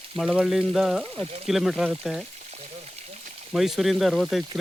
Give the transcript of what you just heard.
ಮಳವಳ್ಳಿಯಿಂದ 10 kilometre ಆಗುತ್ತೆ, ಮೈಸೂರಿಂದ 65.